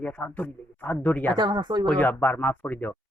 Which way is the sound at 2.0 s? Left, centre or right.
Left.